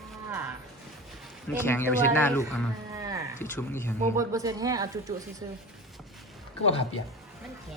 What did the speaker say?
มันแข็งอย่าไปเช็ดหน้าลูกเอามา ทิชชู่มันแข็ง โบเซ็ตแห้งเอาจุๆซื่อ ก็ว่าผ่าเปียก มันแข็